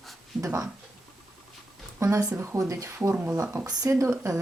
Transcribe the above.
2. У нас виходить формула оксиду.